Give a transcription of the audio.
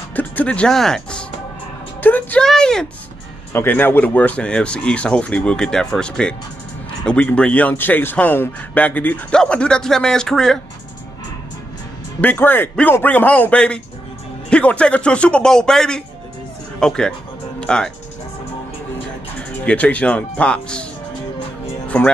To the Giants. To the Giants. Okay, now we're the worst in the NFC East, and hopefully we'll get that first pick. And we can bring young Chase home back in the... Do I want to do that to that man's career? Big Craig, we going to bring him home, baby. He going to take us to a Super Bowl, baby. Okay. All right. Yeah, Chase Young pops from